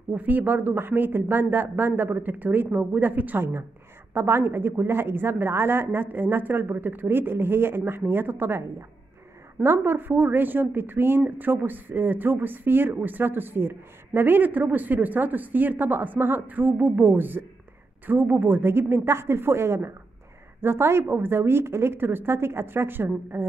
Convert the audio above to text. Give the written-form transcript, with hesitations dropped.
وفي برضو محمية الباندا، Panda Protectorate، موجودة في China. طبعا يبقى دي كلها example على natural protectorate اللي هي المحميات الطبيعية. Number 4، region between troposphere و stratosphere. ما بين ال troposphere وال stratosphere طبقة اسمها tropopause. Tropopause، بجيب من تحت لفوق يا جماعة. The type of the weak electrostatic attraction.